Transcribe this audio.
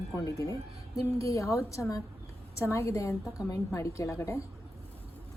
ಅಂದ್ಕೊಂಡಿದ್ದೀನಿ. ನಿಮಗೆ ಯಾವ್ದು ಚೆನ್ನಾಗಿದೆ ಅಂತ ಕಮೆಂಟ್ ಮಾಡಿ ಕೆಳಗಡೆ.